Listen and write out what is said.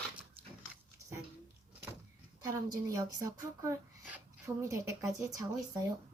짜잔. 다람쥐는 여기서 쿨쿨 봄이 될 때까지 자고 있어요.